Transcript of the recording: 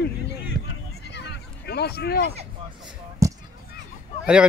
On lâche rien. Allez.